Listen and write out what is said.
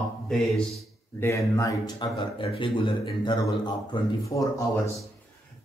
Days, day and night occur at regular interval of 24 hours.